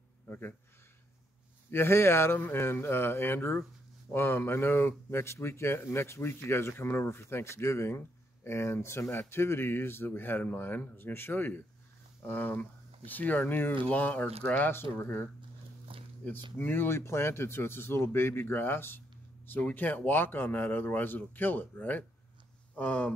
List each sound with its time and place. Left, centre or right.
0.3 s speech: left
1.7 s speech: left
14.7 s speech: left
16.5 s speech: left